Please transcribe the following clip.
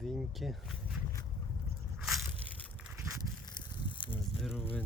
Диньки. Здоровенні.